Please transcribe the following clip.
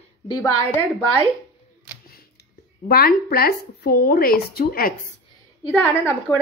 Divided by 1 plus 4 raise to x. ഇതാണ് നമുക്കിവിടെ.